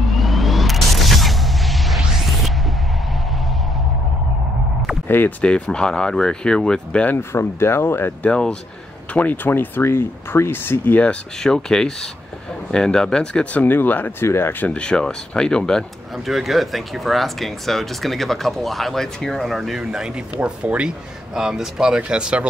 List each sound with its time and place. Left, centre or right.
0.1 s music: centre
5.0 s a sound: left
5.4 s speech: centre
7.1 s speech: left
8.2 s speech: centre
9.1 s speech: left
11.4 s speech: centre
13.7 s speech: left
14.2 s speech: left
14.7 s speech: centre
16.3 s speech: centre
19.8 s speech: centre
21.4 s speech: centre